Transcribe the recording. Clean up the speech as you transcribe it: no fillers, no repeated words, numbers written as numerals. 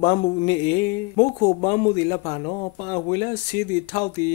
ဘၪမူၫန့အ့ၬ. မူခိၪဘၪမူၫၥံၪလဖၪနီၪ ပအၪ့ဝ့ၫလၧဆ့ၥံၪထီၪၥံၪ